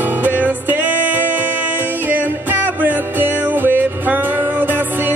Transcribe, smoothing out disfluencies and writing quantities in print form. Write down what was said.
We'll stay in everything we've heard.